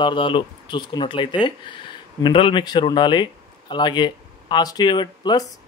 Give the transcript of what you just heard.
పదార్థాలు చూసుకున్నట్లయితే mineral mixture ఉండాలి, అలాగే ఆస్టియోవెట్ ప్లస్.